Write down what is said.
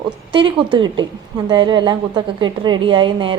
ഒത്തിരി കുത്ത് കിട്ടി. എന്തായാലും എല്ലാം കുത്തൊക്കെ കെട്ടി റെഡിയായി നേരെ.